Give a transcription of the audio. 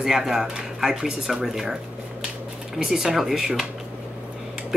They have the High Priestess over there. Let me see central issue.